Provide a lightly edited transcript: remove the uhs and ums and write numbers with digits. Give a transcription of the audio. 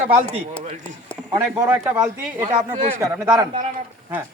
বালতি, অনেক বড় একটা বালতি, এটা আপনার পুরস্কার। আপনি দাঁড়ান। হ্যাঁ।